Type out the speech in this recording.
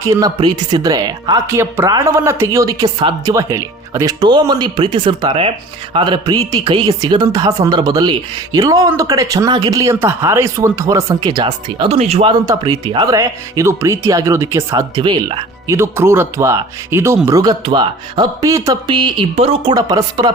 ಆಕೆಯನ್ನ ಪ್ರೀತಿಸಿದ್ರೆ ಆಕೆಯ ಪ್ರಾಣವನ್ನ ತೆಗೆಯೋದಿಕ್ಕೆ ಸಾಧ್ಯವ ಹೇಳಿ? ಅದೆಷ್ಟೋ ಮಂದಿ ಪ್ರೀತಿಸಿರ್ತಾರೆ, ಆದರೆ ಪ್ರೀತಿ ಕೈಗೆ ಸಿಗದಂತಹ ಸಂದರ್ಭದಲ್ಲಿ ಎಲ್ಲೋ ಒಂದು ಕಡೆ ಚೆನ್ನಾಗಿರ್ಲಿ ಅಂತ ಹಾರೈಸುವಂತಹವರ ಸಂಖ್ಯೆ ಜಾಸ್ತಿ. ಅದು ನಿಜವಾದಂತಹ ಪ್ರೀತಿ. ಆದರೆ ಇದು ಪ್ರೀತಿ ಆಗಿರೋದಕ್ಕೆ ಸಾಧ್ಯವೇ ಇಲ್ಲ. ಇದು ಕ್ರೂರತ್ವ, ಇದು ಮೃಗತ್ವ. ಅಪ್ಪಿ ತಪ್ಪಿ ಇಬ್ಬರೂ ಕೂಡ ಪರಸ್ಪರ.